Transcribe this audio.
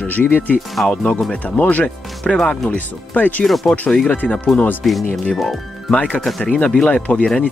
Živjeti, a od nogometa može, prevagnuli su, pa je Ćiro počeo igrati na puno ozbiljnijem nivou. Majka Katarina bila je povjerenica.